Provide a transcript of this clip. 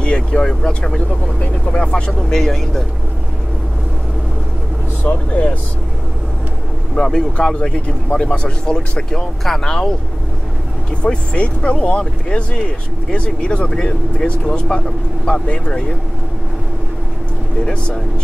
Aqui, ó, eu praticamente tô tendo que comer a faixa do meio ainda. Sobe e desce. Meu amigo Carlos aqui, que mora em Massachusetts, falou que isso aqui é um canal que foi feito pelo homem. 13 milhas ou 13 quilômetros pra dentro aí. Interessante.